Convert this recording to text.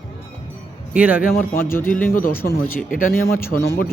এর আগে আমার 5 জ্যোতির্লিঙ্গ দর্শন হয়েছে, এটা নিয়ে আমার 6 নম্বর।